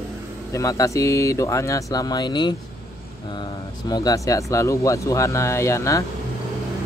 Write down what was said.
Terima kasih doanya selama ini. Semoga sehat selalu buat Suhana Yana.